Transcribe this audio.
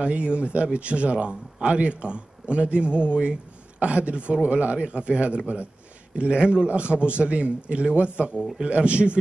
هي بمثابة شجرة عريقة، ونديم هو أحد الفروع العريقة في هذا البلد. اللي عمله الأخ أبو سليم، اللي وثقوا الأرشيف.